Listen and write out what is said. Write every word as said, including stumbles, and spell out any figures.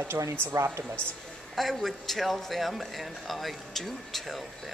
Joining Soroptimist? I would tell them, and I do tell them,